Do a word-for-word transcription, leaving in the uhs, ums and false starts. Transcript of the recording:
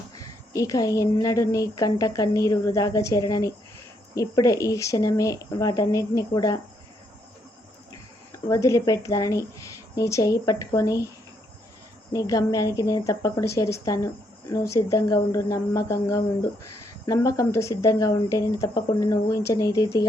ఇక ఎన్నడూ నీ కంట కన్నీరు వృధాగా చేరనని, ఇప్పుడే ఈ క్షణమే వాటన్నిటిని కూడా వదిలిపెడతానని, నీ చేయి పట్టుకొని నీ గమ్యానికి నేను తప్పకుండా చేరుస్తాను. నువ్వు సిద్ధంగా ఉండు, నమ్మకంగా ఉండు. నమ్మకంతో సిద్ధంగా ఉంటే నేను తప్పకుండా నువ్వు ఊహించని రీతిగా.